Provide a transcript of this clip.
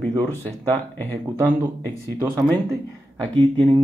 Servidor se está ejecutando exitosamente. Aquí tienen.